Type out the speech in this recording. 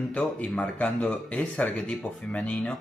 Y marcando ese arquetipo femenino.